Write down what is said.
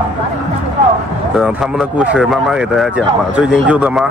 等他们的故事慢慢给大家讲吧。最近就的吗？